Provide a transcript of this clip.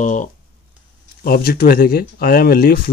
Object way থেকে I am a leaf.